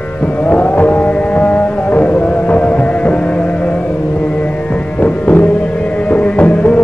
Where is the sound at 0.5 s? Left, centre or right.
Left.